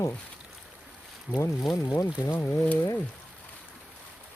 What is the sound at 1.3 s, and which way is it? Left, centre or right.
Speech, left.